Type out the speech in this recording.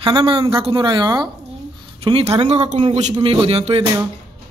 하나만 갖고 놀아요. 종민이 다른 거 갖고 놀고 싶으면 이거 어디 놔둬야 돼요?